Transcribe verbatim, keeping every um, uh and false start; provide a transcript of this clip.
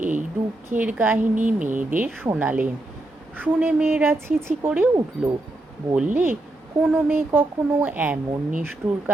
এই দুঃখের কাহিনী মেয়েদের শোনালেন। শুনে মেয়েরা ছিছি করে উঠল, বললে, কোনো মেয়ে কখনো এমন নিষ্ঠুর।